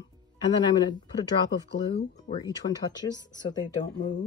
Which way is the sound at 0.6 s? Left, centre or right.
Centre.